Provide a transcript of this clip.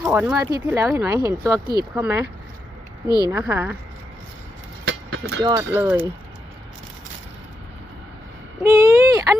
ถอนเมื่ออาทิตย์ที่แล้วเห็นไหมเห็นตัวกีบเขาไหม นี่นะคะ สุดยอดเลย นี่อัน